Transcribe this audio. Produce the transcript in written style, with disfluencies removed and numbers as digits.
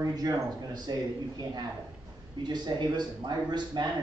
General is going to say that you can't have that. You just say, hey, listen, my risk management.